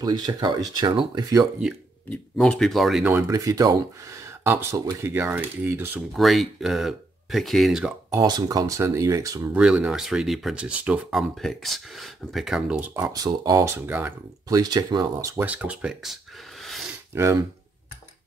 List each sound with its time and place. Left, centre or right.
0.0 s speech: centre
1.6 s speech: centre
16.6 s a sound: centre
17.1 s speech: centre